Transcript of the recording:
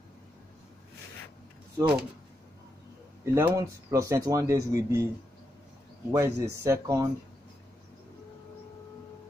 So 11th plus 21 days will be Wednesday, 2nd.